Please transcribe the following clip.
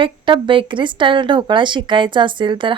Perfect bakery style dhokla शिकायचा असेल तर.